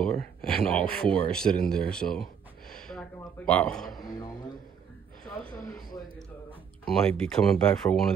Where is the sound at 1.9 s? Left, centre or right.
Centre.